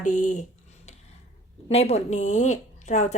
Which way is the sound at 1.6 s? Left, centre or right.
Left.